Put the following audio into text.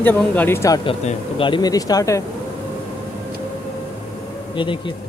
जब हम गाड़ी स्टार्ट करते हैं तो गाड़ी मेरी स्टार्ट है, ये देखिए।